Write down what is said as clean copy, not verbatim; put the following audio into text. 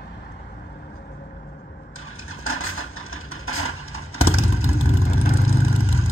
(no speech)